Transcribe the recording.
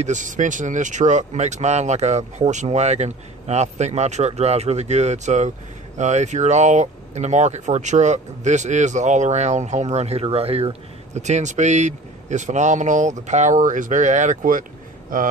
The suspension in this truck makes mine like a horse and wagon, and I think my truck drives really good. So if you're at all in the market for a truck, this is the all-around home run hitter right here. The 10-speed is phenomenal. The power is very adequate.